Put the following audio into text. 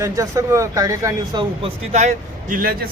त्यांच्या सर्व कार्यकारिणीसह उपस्थित आहेत. जिल्ह्याचे.